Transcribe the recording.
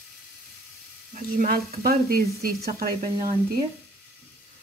واحد جوج معالق كبار ديال الزيت تقريبا اللي غندير.